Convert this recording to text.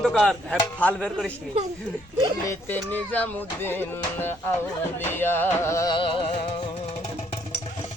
অন্ধকার, এখন ফাল বের করিস নি। দিল্লিতে নিজামুদ্দিন আউলিয়া।